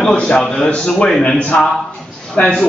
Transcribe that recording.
够晓得是位能差，但是。